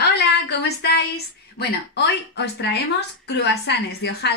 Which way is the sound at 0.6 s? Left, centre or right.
Left.